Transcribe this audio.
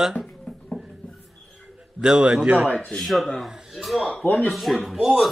Давай, ну, давай. Что там? Помнишь что-нибудь?